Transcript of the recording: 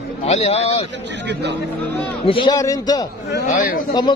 علي هاش. مش شاري انت؟ أيوه. طب.